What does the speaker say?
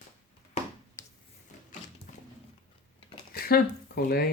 Kolejny.